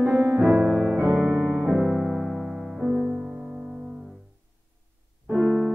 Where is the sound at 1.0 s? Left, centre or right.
Right.